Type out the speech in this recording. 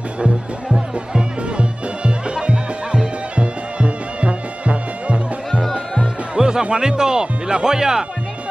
Puro San Juanito y La Joya.